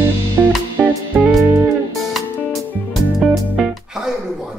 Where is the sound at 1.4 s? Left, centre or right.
Right.